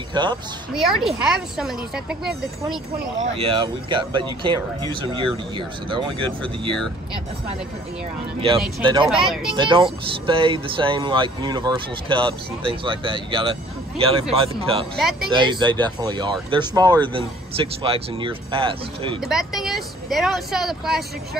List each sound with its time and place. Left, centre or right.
0.1 s speech: centre
0.7 s speech: centre
3.3 s speech: right
8.8 s speech: centre
9.1 s speech: centre
9.6 s speech: centre
15.0 s speech: centre
15.2 s speech: centre
19.2 s speech: centre